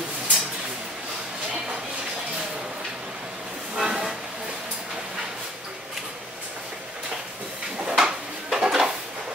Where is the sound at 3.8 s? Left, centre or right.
Right.